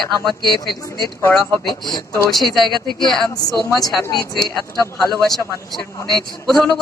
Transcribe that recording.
আমাকে ফেলিসিটেট করা হবে। তো সেই জায়গা থেকে I am so much happy যে এতটা ভালোবাসা মানুষের মনে কোথাও না।